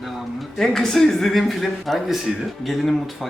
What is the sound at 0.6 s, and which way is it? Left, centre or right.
A woman's voice, centre.